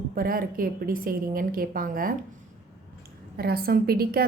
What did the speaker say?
சூப்பராக இருக்குது, எப்படி செய்கிறீங்கன்னு கேட்பாங்க. ரசம் பிடிக்காத.